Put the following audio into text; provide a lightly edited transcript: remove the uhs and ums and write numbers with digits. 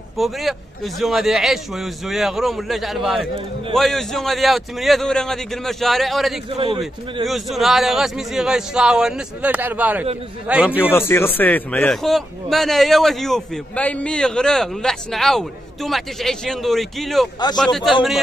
Pauvre, yuzzu ad iɛic, wa yuzzu aɣrum, Allah yejɛel lbaraka. Wa yuzzu ad yaweḍ 8 duru ad yegg lmacariɛ, wala ad yegg ṭumubil. Yuzzu nhar-a ɣas mizi ɣa yecc tarwa-nnes, Allah yejɛel lbaraka. Bnadem tiweḍ-as iɣes ay aytma, yak? Rexxu, manaya wa t-yufi. Mayemmi yeɣra, Allah yeḥsen ɛawen. Ṭumaṭic 20 duru i kilu, baṭaṭa 8.